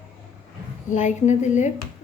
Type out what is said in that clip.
Like না দিলে।